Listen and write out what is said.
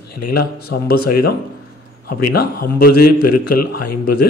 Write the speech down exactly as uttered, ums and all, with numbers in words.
இல்லைங்களா? ஸோ ஐம்பது சதவீதம் அப்படின்னா ஐம்பது பெருக்கல் ஐம்பது.